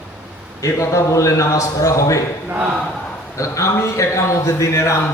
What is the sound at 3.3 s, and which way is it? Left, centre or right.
A man's voice, left.